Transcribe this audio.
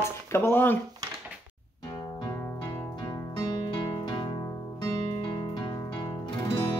Come along.